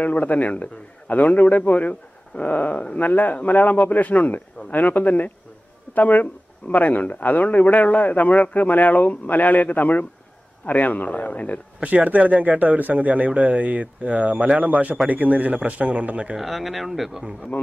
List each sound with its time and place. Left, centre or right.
0.0 s a man's voice: left
11.8 s speech: right
16.3 s speech: centre